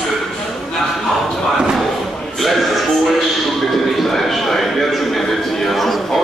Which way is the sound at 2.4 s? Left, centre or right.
Centre.